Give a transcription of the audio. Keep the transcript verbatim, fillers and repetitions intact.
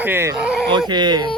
เค โอเค